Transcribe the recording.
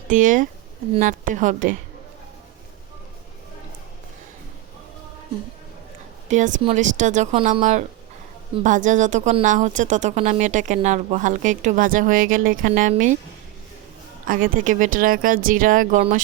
দিয়ে নাড়তে হবে। পেঁয়াজ মরিচটা যখন আমার ভাজা যতক্ষণ না হচ্ছে ততক্ষণ আমি এটাকে নাড়বো। হালকা একটু ভাজা হয়ে গেলে এখানে আমি আগে থেকে বেটে রাখা জিরা, গরম।